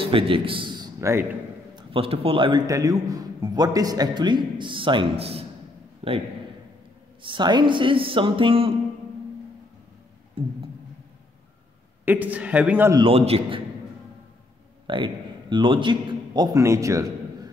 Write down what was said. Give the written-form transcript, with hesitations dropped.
Physics, right? First of all, I will tell you what is actually science, right? Science is something, it's having a logic, right? Logic of nature.